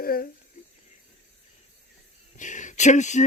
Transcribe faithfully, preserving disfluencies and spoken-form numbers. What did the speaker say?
칠십.